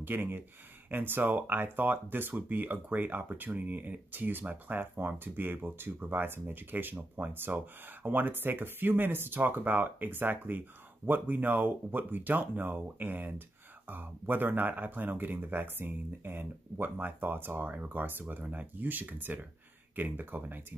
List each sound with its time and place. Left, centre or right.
0.0 s speech: right